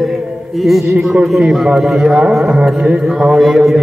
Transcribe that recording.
এই শিকড়টি বাটিয়া তাহাকে খাওয়াইয়া।